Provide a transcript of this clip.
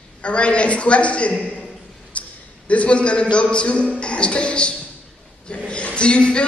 All right, next question. This one's gonna go to Ash Cash. Do you feel